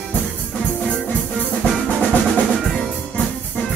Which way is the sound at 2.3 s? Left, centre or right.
Centre.